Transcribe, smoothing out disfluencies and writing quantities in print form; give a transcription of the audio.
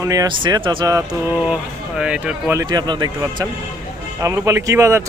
নিয়ে আসছে চাচা, তো এটার কোয়ালিটি আপনারা দেখতে পাচ্ছেন। আমরুপালি কি বাজার?